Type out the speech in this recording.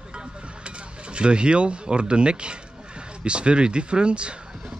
The heel or the neck is very different.